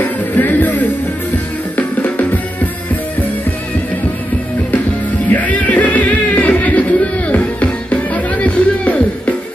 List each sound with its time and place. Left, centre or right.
0.0 s music: left
5.3 s music: left